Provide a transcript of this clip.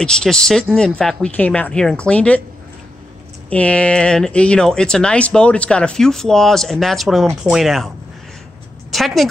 It's just sitting. In fact, we came out here and cleaned it. And, you know, it's a nice boat. It's got a few flaws, and that's what I'm going to point out. Technically,